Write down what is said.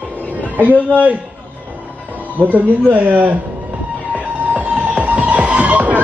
Anh Hưng ơi, một trong những người.